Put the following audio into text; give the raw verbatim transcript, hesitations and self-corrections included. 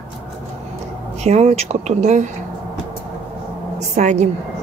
Фиалочку туда садим.